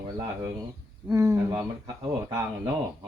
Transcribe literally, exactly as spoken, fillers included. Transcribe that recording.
เวลาเหิง อืม กันว่ามันเอาทางเนาะ.